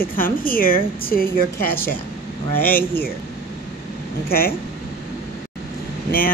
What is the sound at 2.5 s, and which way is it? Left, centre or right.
Speech, centre.